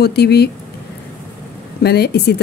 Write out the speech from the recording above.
मोती भी मैंने इसी तरह।